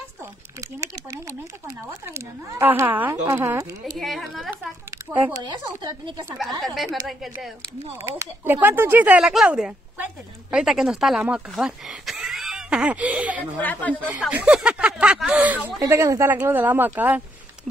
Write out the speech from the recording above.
Esto, que tiene que ponerle mente con la otra, y no, no. Ajá, ajá. Es que esa no la saca. Por eso usted la tiene que sacar. Tal vez me arranque el dedo. No, usted, ¿Le cuento un chiste de la Claudia? Cuéntelo. Ahorita que no está, la vamos a acabar. Ahorita que no está la Claudia, la vamos a acabar.